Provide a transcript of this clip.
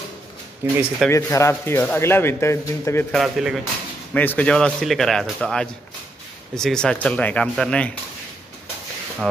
क्योंकि इसकी तबीयत ख़राब थी और अगला भी दिन तबीयत ख़राब थी, लेकिन मैं इसको ज़बरदस्ती लेकर आया था। तो आज इसी के साथ चल रहे हैं काम करने।